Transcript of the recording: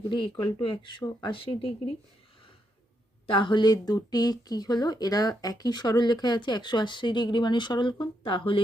Equal to 180 degree. তাহলে দুটি কি হলো? এরা একই সরলরেখায় আছে, 180 ডিগ্রি মানে সরল কোণ। তাহলে।